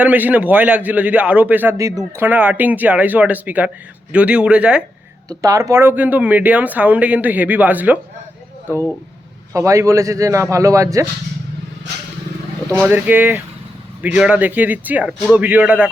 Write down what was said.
মেশিনে ভয় লাগছিল যদি আরও প্রেশার দিই, দুখানা 8 ইঞ্চি 250 ওয়াটের স্পিকার যদি উড়ে যায়। তো তারপরেও কিন্তু মিডিয়াম সাউন্ডে কিন্তু হেভি বাজলো। তো সবাই বলেছে যে না ভালো বাজছে। তো তোমাদেরকে ভিডিওটা দেখিয়ে দিচ্ছি, আর পুরো ভিডিওটা দেখো।